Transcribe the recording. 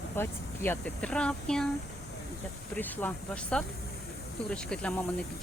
25 травня. Я прийшла в ваш сад. Турочка для мами не.